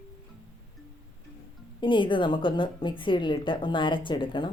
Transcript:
ഇനി ഇത് നമുക്കൊന്ന് മിക്സിയിലിട്ട് ഒന്ന് അരച്ചെടുക്കണം.